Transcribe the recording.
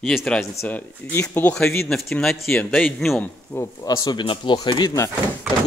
Есть разница. Их плохо видно в темноте, да и днем особенно плохо видно.